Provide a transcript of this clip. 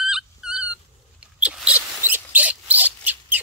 (no speech)